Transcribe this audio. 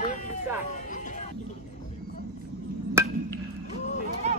Move to the sack.